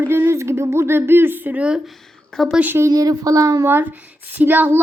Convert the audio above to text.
Gördüğünüz gibi burada bir sürü kapı şeyleri falan var. Silahlar.